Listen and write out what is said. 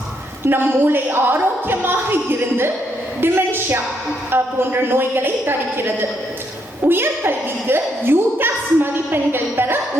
நம் மூளை ஆரோக்கியமாக இருந்து டிமென்ஷியா போன்ற நோய்களை தடுக்கிறது. உயர்கல்விக்கு யூகாஸ் மதிப்பெண்கள் பெற.